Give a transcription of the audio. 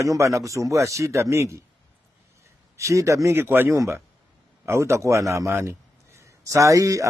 Nyumba na kusumbua shida mingi, shida mingi kwa nyumba, hautakuwa na amani. Saa hii.